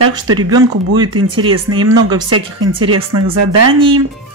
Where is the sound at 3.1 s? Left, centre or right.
Right.